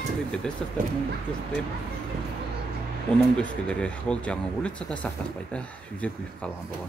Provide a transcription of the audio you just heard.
Јурты, Бедесовтордыҥ јурты, оноҥ до ӧскӧлӧри. Ол Јаҥы улицада, Сартакпайда ӱзе кӱйӱп калган болгон.